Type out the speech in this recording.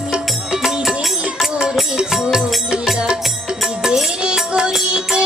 নিজেই করেছ লীলা, নিজের করিতে।